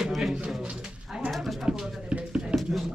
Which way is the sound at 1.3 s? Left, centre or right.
Centre.